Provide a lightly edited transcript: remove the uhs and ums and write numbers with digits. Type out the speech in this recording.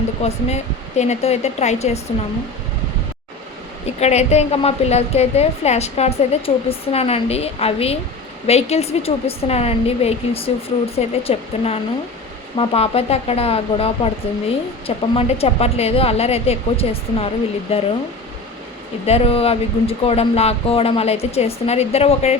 అందుకోసమే తేనెతో అయితే ట్రై చేస్తున్నాము. ఇక్కడైతే ఇంకా మా పిల్లలకి అయితే ఫ్లాష్ కార్డ్స్ అయితే చూపిస్తున్నానండి. అవి వెహికల్స్వి చూపిస్తున్నానండి. వెహికల్స్, ఫ్రూట్స్ అయితే చెప్తున్నాను. మా పాప అయితే అక్కడ గొడవ పడుతుంది, చెప్పమంటే చెప్పట్లేదు. అల్లరి అయితే ఎక్కువ చేస్తున్నారు వీళ్ళిద్దరు. ఇద్దరు అవి గుంజుకోవడం, లాక్కోవడం అలా అయితే చేస్తున్నారు. ఇద్దరు ఒకే.